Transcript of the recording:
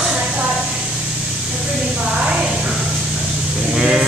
And I thought I'd bring it by and.